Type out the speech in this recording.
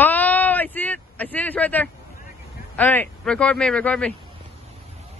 Oh, I see it. I see it. It's right there. All right, record me, record me.